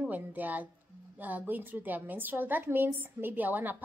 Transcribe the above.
When they are going through their menstrual, that means maybe hawana.